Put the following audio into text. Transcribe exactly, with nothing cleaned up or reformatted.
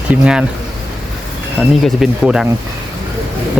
ทีมงาน อันนี้ก็จะเป็นโกดัง